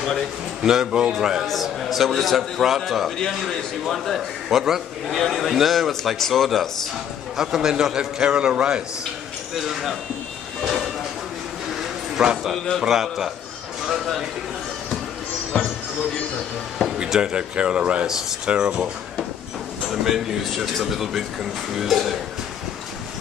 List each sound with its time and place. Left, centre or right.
0.6 s a man's voice: centre
7.3 s a man's voice: centre
9.6 s a man's voice: centre
10.6 s vehicle: centre
11.8 s bow-wow: centre
12.8 s a man's voice: centre
17.2 s speech: centre
18.0 s a man's voice: centre
18.5 s speech: right
19.9 s a man's voice: centre